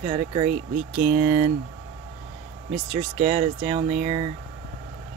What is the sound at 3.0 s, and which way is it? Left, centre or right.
Speech, centre.